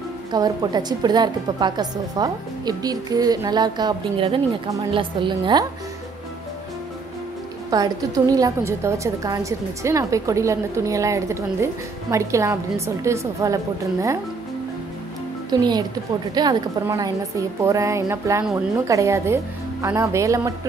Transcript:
Cover போட்டாச்சு. இப்படி தான் இருக்குது இப்போ பார்க்க சோஃபா. எப்படி இருக்குது, நல்லா இருக்கா அப்படிங்கிறத நீங்கள் கமெண்டில் சொல்லுங்கள். இப்போ அடுத்து துணிலாம் கொஞ்சம் துவைச்சது காஞ்சிருந்துச்சு. நான் போய் கொடியில் இருந்த துணியெல்லாம் எடுத்துகிட்டு வந்து மடிக்கலாம் அப்படின்னு சொல்லிட்டு சோஃபாவில் போட்டிருந்தேன். துணியை எடுத்து போட்டுட்டு அதுக்கப்புறமா நான் என்ன செய்ய போகிறேன், என்ன பிளான் ஒன்றும் கிடையாது. ஆனால் வேலை மட்டும்.